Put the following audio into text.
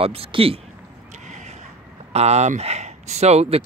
Key. So the